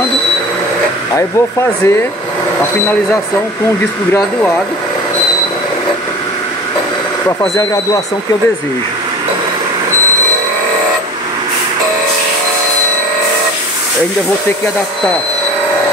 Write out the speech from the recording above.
Aí vou fazer a finalização com o disco graduado para fazer a graduação que eu desejo. Eu ainda vou ter que adaptar.